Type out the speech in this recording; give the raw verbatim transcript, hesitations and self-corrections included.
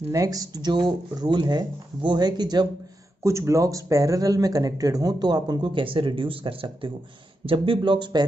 Next जो rule है वो है कि जब कुछ ब्लॉक्स पैरेलल में कनेक्टेड हों तो आप उनको कैसे रिड्यूस कर सकते हो। जब भी ब्लॉक्स।